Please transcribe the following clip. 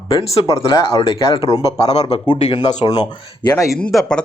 Benz படத்தில் அவருடைய character ரொம்ப பரபரப்பை கூட்டிங்கன்னு தான் சொல்லணும். ஏன்னா இந்த படத்தில்